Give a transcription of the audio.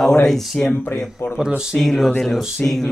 Ahora y siempre, por los siglos de los siglos.